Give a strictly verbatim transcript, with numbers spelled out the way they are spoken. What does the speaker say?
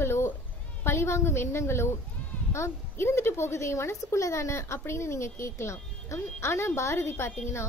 பழிவாங்கும் எண்ணங்களோ இருந்துட்டு போகுதே மனசுக்குள்ள தானே அப்படின்னு நீங்க கேட்கலாம். ஆனா பாரதி பாத்தீங்கன்னா.